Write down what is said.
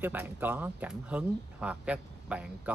Các bạn có cảm hứng hoặc các bạn có.